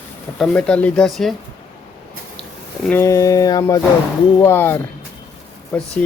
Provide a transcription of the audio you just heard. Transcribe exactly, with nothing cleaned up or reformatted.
ટમેટા લીધા છે અને આમાં જો ગુવાર, પછી.